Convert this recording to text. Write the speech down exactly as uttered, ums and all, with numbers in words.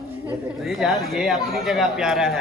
ये यार ये अपनी जगह प्यारा है।